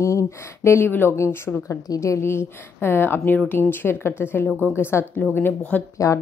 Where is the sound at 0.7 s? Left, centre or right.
Left.